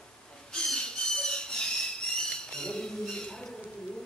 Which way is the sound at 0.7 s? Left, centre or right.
Centre.